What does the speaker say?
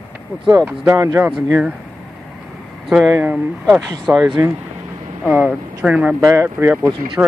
What's up? It's Don Johnson here. Today I'm exercising, training my back for the Appalachian Trail.